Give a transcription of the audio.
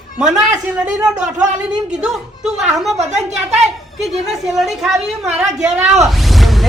મને આ શેલડીનો ડોઠો આલીને એમ કીધું, તું વાહમાં બધાને કહેતા કે જેને શેલડી ખાવી એ મારા ઘેર આવે.